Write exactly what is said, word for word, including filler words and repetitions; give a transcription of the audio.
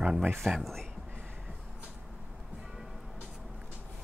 Around my family.